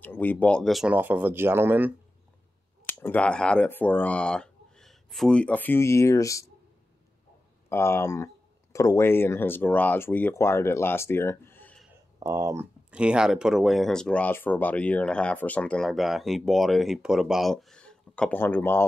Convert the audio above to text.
We bought this one off of a gentleman that had it for a few years put away in his garage. We acquired it last year. He had it put away in his garage for about a year and a half or something like that. He bought it. He put about a couple hundred miles.